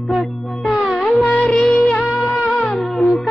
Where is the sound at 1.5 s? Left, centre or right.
Left.